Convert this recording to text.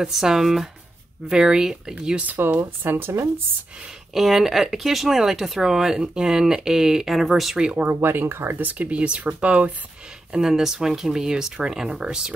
With some very useful sentiments. And occasionally I like to throw in a anniversary or wedding card. This could be used for both, and then this one can be used for an anniversary.